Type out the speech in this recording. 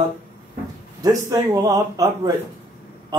This thing will operate.